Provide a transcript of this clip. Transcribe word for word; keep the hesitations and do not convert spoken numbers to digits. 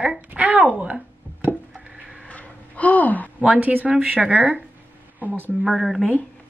Ow! Oh, one teaspoon of sugar. Almost murdered me.